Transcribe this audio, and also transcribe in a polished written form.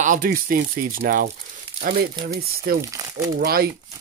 I'll do Steam Siege now. I mean, there is still alright.